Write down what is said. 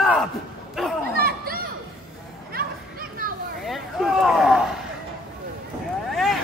Up! I do! And I respect my word.